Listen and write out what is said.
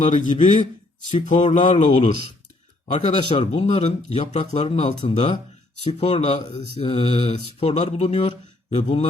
Gibi sporlarla olur. Arkadaşlar, bunların yapraklarının altında sporlar bulunuyor ve bunlar